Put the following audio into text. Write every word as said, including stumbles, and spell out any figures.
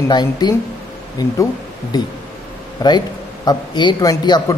Nineteen into D, right. अब ए twenty आपको।